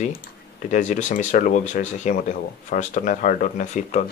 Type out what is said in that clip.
তেতিয়া যিটো ছেমিষ্টাৰ ল'ব বিচাৰিছে সেইমতে হ'ব, ফাৰ্ষ্টত নে থাৰ্ডত নে ফিফ্থত।